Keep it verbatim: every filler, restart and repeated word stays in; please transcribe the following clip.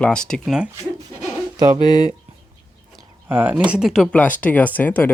Plastic নয়, তবে নিচে একটু প্লাস্টিক আছে, তো এটা।